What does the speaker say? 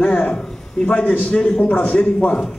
Né? E vai descer e com prazer e com a.